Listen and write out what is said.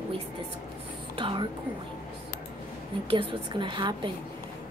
Waste this star coins. And guess what's gonna happen?